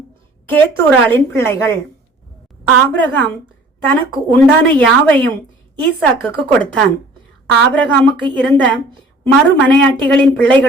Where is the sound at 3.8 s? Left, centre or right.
Centre.